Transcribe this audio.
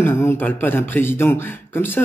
Hein, on ne parle pas d'un président comme ça.